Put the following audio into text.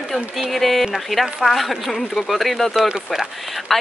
Un tigre, una jirafa, un cocodrilo, todo lo que fuera.